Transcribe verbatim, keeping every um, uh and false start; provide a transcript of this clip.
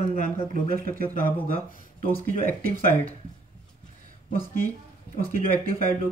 Enzyme का globular structure ख़राब होगा तो उसकी जो एक्टिव साइट उसकी उसकी जो एक्टिव साइट जो।